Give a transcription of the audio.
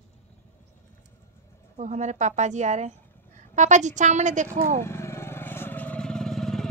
वो हमारे पापा जी आ रहे हैं। पापा जी सामने देखो।